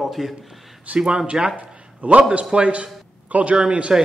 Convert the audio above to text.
To you. See why I'm jacked? I love this place. Call Jeremy and say,